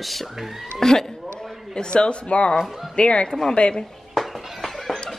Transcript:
It's so small. Darren, come on, baby.